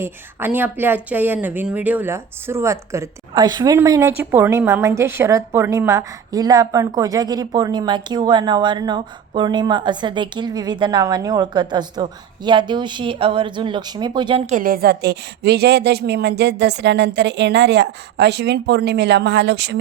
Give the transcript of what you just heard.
आणि आपल्या आजच्या या नवीन व्हिडिओला सुरुवात करते. अश्विन महिन्याची पौर्णिमा म्हणजे शरद पौर्णिमा, हिला आपण कोजागिरी पौर्णिमा किंवा नवार्ण पौर्णिमा असं देखील विविध नावाने ओळखत असतो. या दिवशी आवर्जून लक्ष्मीपूजन केले जाते. विजयादशमी म्हणजेच दसऱ्यानंतर येणाऱ्या अश्विन पौर्णिमेला महालक्ष्मी.